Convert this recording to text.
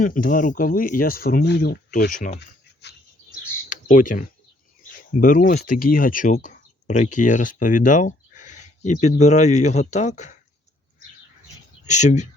Два рукави я сформую точно. Потім беру ось такий гачок, про який я розповідав, і підбираю його так, щоб